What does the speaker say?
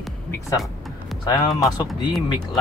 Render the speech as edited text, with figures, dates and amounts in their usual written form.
Mixer. Saya masuk di mic.